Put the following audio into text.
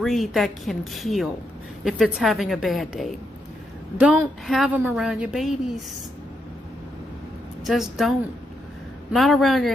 Breed that can kill if it's having a bad day. Don't have them around your babies. Just don't. Not around your